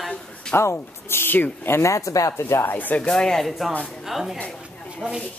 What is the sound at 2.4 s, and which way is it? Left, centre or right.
Speech, left.